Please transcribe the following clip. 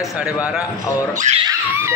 12:30 और।